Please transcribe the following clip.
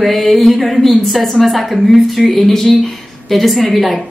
You know what I mean? So it's almost like a move through energy. They're just going to be like,